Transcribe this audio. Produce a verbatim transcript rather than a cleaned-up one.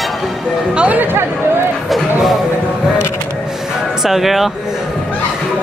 I want to try to do it. So, girl.